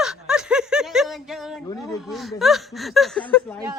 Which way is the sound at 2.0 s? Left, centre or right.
Centre.